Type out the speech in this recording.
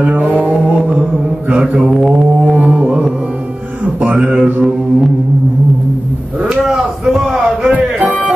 Зеленом, как вобло, полежу. Раз, два, три.